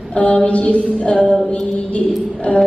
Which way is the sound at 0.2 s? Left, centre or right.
Left.